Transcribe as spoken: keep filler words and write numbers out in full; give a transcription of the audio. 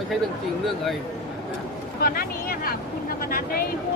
ไม่ใช่เรื่องจริงเรื่องอะไร ก่อนหน้านี้อะค่ะ คุณธรรมนัสได้พูด